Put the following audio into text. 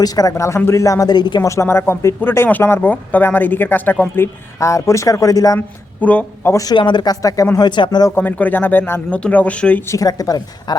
পরিষ্কার রাখবেন। আলহামদুলিল্লাহ আমাদের এইদিকে মশলা মারা কমপ্লিট, পুরোটাই মশলা মারবো, তবে আমার এইদিকের কাজটা কমপ্লিট। আর পরিষ্কার করে দিলাম পুরো। অবশ্যই আমাদের কাজটা কেমন হয়েছে আপনারাও কমেন্ট করে জানাবেন, আর নতুনরা অবশ্যই শিখে রাখতে পারেন। আর